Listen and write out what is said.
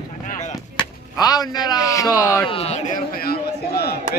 Shot.